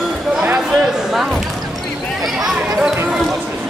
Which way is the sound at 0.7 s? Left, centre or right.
Centre.